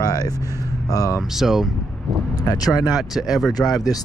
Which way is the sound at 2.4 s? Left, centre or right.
Left.